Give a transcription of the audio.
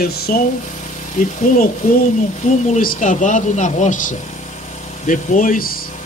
Lençol e colocou num túmulo escavado na rocha. Depois,